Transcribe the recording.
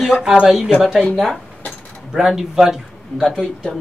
Abayimbi abatalina brand value nga.